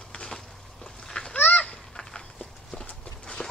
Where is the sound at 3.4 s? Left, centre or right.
Left.